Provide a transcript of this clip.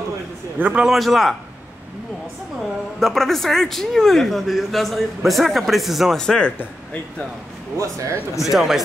Vira pra longe lá. Nossa, mano. Dá pra ver certinho, velho. Mas será que a precisão é certa? Então. Boa, certo. Então, mas